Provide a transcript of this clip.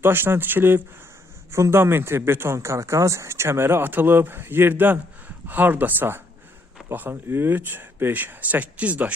Daşla tikilib, fundamenti beton karkaz, kəməri atılıb, yerdən hardasa baxın 3, 5, 8 daş.